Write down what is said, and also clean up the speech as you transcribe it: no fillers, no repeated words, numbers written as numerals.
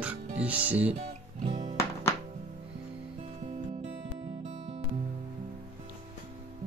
Ici.